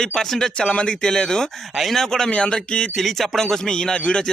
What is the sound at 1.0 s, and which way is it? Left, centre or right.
Speech, left.